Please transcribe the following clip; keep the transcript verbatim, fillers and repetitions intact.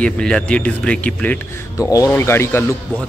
ये मिल जाती है डिस्क ब्रेक की प्लेट। तो ओवरऑल गाड़ी का लुक बहुत।